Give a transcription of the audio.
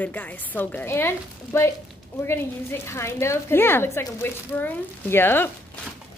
Good, guys, so good. But we're gonna use it kind of because it looks like a witch broom. Yep.